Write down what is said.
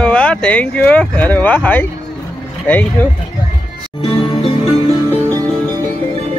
वाह, thank you. अरे वाह, हाय, thank you.